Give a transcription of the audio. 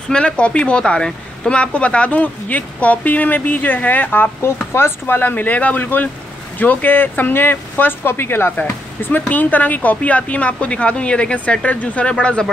उसमें ना कॉपी बहुत आ रहे हैं, तो मैं आपको बता दूं ये कॉपी में भी जो है आपको फर्स्ट वाला मिलेगा बिल्कुल, जो कि समझे फर्स्ट कॉपी कहलाता है। इसमें तीन तरह की कॉपी आती है, मैं आपको दिखा दूं। ये देखें सेट्रस जूसर है, बड़ा ज़बरदस्त।